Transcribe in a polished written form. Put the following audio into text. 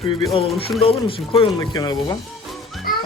Suyu bir alalım. Şunu da alır mısın? Koy onu da kenara baba.